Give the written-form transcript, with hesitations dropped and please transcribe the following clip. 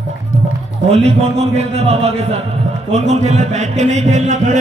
होली कौन कौन खेलता है बाबा के साथ? कौन कौन खेलना है? बैठ के नहीं खेलना, खड़े।